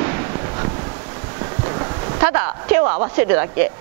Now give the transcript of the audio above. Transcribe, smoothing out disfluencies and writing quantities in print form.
ただ手を合わせるだけ。